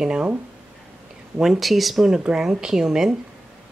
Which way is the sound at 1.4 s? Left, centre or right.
Centre.